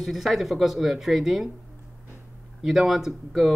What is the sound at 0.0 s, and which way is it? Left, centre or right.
Speech, centre.